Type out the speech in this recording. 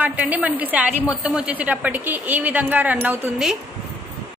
అండి మనకి శారీ మొత్తం వచ్చేసేటప్పటికి ఈ విధంగా రన్ అవుతుంది.